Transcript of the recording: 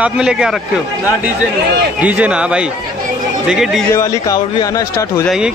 साथ में लेके आ रखे हो ना? डीजे नहीं, डीजे ना भाई। देखिए डीजे वाली कावड़ भी आना स्टार्ट हो जाएंगी।